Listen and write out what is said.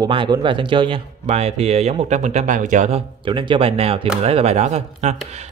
Bộ bài của anh vào sân chơi nha. Bài thì giống 100% bài ngoài chợ thôi. Chỗ em chơi bài nào thì mình lấy là bài đó thôi ha.